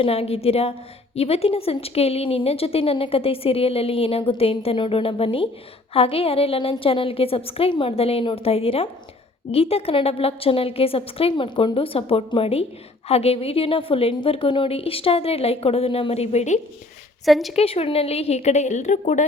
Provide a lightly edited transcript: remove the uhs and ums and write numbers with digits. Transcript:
ಚೆನ್ನಾಗಿದ್ದೀರಾ? ಇವತ್ತಿನ ಸಂಚಿಕೆಯಲ್ಲಿ ನಿನ್ನ ಜೊತೆ ನನ್ನ ಕತೆ ಸೀರಿಯಲಲ್ಲಿ ಏನಾಗುತ್ತೆ ಅಂತ ನೋಡೋಣ ಬನ್ನಿ. ಹಾಗೆ ಯಾರೆಲ್ಲ ನನ್ನ ಚಾನಲ್ಗೆ ಸಬ್ಸ್ಕ್ರೈಬ್ ಮಾಡ್ದಲೇ ನೋಡ್ತಾ ಇದ್ದೀರಾ, ಗೀತಾ ಕನ್ನಡ ಬ್ಲಾಗ್ ಚಾನಲ್ಗೆ ಸಬ್ಸ್ಕ್ರೈಬ್ ಮಾಡಿಕೊಂಡು ಸಪೋರ್ಟ್ ಮಾಡಿ. ಹಾಗೆ ವಿಡಿಯೋನ ಫುಲ್ ಎಂಡ್ವರೆಗೂ ನೋಡಿ, ಇಷ್ಟ ಆದರೆ ಲೈಕ್ ಕೊಡೋದನ್ನು ಮರಿಬೇಡಿ. ಸಂಚಿಕೆ ಶುರುವಿನಲ್ಲಿ ಈ ಕಡೆ ಎಲ್ಲರೂ ಕೂಡ.